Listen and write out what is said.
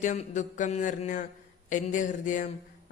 ദുഃഖം നിറഞ്ഞ എന്റെ ഹൃദയം.